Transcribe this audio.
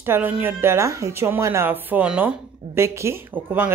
Kitalo nnyo ddala eky'omwana waffe ono Becky okuba nga.